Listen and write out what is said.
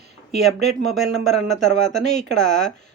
ఈ update mobile number అన్న తర్వాతనే ఇక్కడ.